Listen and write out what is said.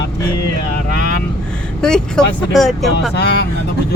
ที่ร้าน เฮ้ย เขา วัสดุ เปิดจัง ก่อสร้างนะท่านผู้ช